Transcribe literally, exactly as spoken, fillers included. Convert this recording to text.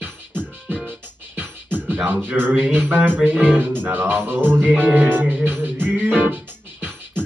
Don't you remember you, not all those years you.